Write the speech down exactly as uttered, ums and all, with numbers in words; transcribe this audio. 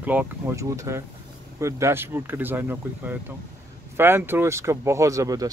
Clock मौजूद है। फिर डैशबोर्ड का डिज़ाइन मैं आपको दिखा देता हूँ। फ़ैन थ्रो इसका बहुत ज़बरदस्त।